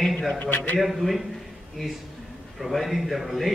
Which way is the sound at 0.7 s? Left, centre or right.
Centre.